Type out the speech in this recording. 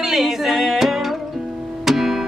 Easy.